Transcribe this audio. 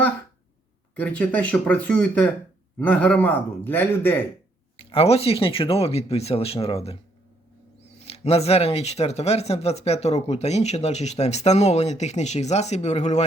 Кричите, що працюєте на громаду для людей. А ось їхня чудова відповідь селищної ради. На звернення від 4 вересня 2025 року та інші далі читаємо. Встановлення технічних засобів регулювання.